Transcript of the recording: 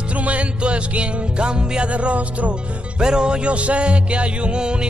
Instrumento es quien cambia de rostro, pero yo sé que hay un único.